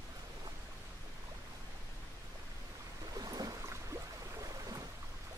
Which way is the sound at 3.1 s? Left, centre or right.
Right.